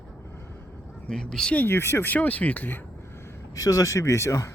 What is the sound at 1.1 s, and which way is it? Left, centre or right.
Speech, centre.